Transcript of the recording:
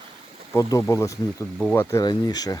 Подобалось мені тут бувати раніше.